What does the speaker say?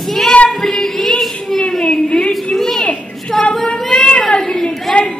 Все приличными людьми, чтобы вы могли гордиться.